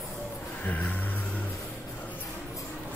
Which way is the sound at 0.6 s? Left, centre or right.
Left.